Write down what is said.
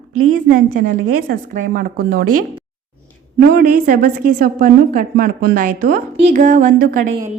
Please ನನ್ನ ಚಾನಲ್ಗೆ subscribe ಮಾಡ್ಕೊಂಡು ನೋಡಿ. ನೋಡಿ, ಸಬ್ಬಸಿಗೆ ಸೊಪ್ಪನ್ನು ಕಟ್ ಮಾಡ್ಕೊಂಡಾಯಿತು. ಈಗ ಒಂದು ಕಡೆಯಲ್ಲಿ.